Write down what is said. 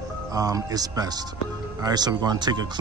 it's best. All right, so we're going to take a